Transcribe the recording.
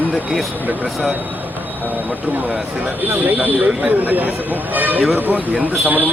இந்த கேஸ், இந்த பிரசாத் மற்றும் சிலர் ஸ்ரீகாந்த் இவர்கள்லாம் இந்த கேஸுக்கும் இவருக்கும் எந்த சம்மந்தமும்.